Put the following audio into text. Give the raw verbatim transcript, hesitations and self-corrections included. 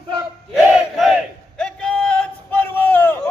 एक है. एकच पर्व.